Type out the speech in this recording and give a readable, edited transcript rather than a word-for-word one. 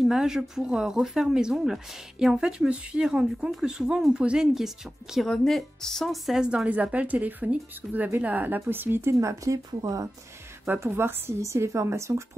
Image pour refaire mes ongles. Et en fait, je me suis rendu compte que souvent on me posait une question qui revenait sans cesse dans les appels téléphoniques, puisque vous avez la possibilité de m'appeler pour voir si les formations que je